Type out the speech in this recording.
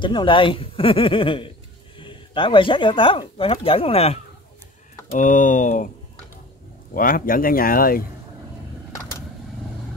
Chín không đây? Tám quay sát vô Tám, coi hấp dẫn không nè. Ồ, quá hấp dẫn cả nhà ơi.